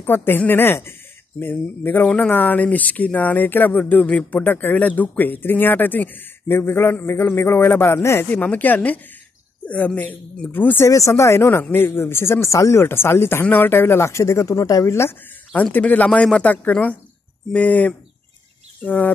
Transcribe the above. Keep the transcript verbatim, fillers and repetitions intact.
එක්කවත් එන්නේ නැහැ. මේ මේගොල්ලෝ ඕනනම් ආනේ මිස්කින් ආනේ කියලා පොඩ්ඩක් ඇවිල්ලා දුක් වෙයි. ඉතින් එහාට ඉතින් මේගොල්ලෝ මේගොල්ලෝ මේගොල්ලෝ හොයලා බලන්නේ නැහැ. ඉතින් මම කියන්නේ මේ ගෘහ සේවය සඳහා එනවනම් මේ විශේෂයෙන්ම සල්ලි වලට, සල්ලි තන්න වලට ඇවිල්ලා ලක්ෂ දෙක තුනට ඇවිල්ලා අන්තිමට ළමයි මතක් වෙනවා. මේ.